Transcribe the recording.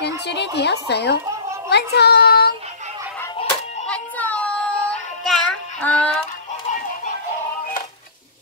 연출이 되었어요. 완성! 완성!